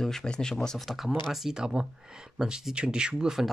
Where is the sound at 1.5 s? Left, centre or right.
Centre.